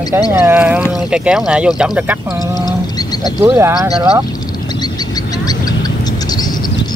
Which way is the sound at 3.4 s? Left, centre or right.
Centre.